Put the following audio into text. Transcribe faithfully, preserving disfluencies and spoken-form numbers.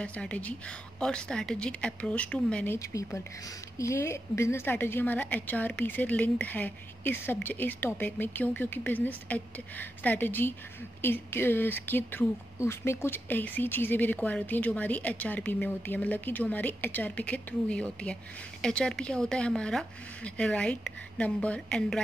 Strategy और strategic approach to manage people. ये business strategy हमारा H R P से लिंक्ड है इस सब्जेक्ट इस टॉपिक में। क्यों? क्योंकि बिजनेस स्ट्रैटेजी के थ्रू उसमें कुछ ऐसी चीज़ें भी रिक्वायर होती हैं जो हमारी H R P में होती है, मतलब कि जो हमारी H R P के थ्रू ही होती है। H R P क्या होता है हमारा? Right number and.